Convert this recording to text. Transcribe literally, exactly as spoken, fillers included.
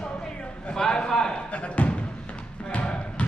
Five five.